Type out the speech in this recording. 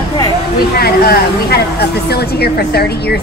Okay. We had a facility here for 30 years.